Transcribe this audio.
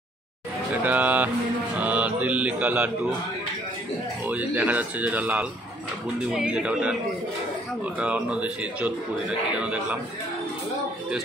এটা দিল্লি কা লাড্ডু, ওই যে দেখা যাচ্ছে যেটা লাল, আর বুন্দি বুন্দি যেটা ওটা অন্য দেশি, যোধপুরি নাকি যেন দেখলাম। টেস্ট।